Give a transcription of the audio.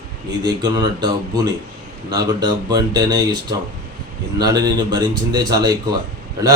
నీ దగ్గర ఉన్న డబ్బుని. నాకు డబ్బు అంటేనే ఇష్టం. ఇన్నాళ్ళు నేను భరించిందే చాలా ఎక్కువ. ఎలా?